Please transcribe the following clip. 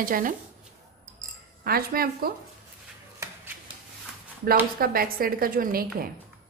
Channel. आज मैं आपको ब्लाउज का बैक साइड का जो नेक है।